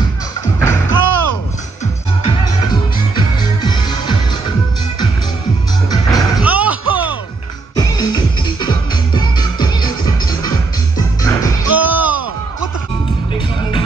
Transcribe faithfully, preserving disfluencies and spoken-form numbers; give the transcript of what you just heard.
Oh! Oh! Oh! What the?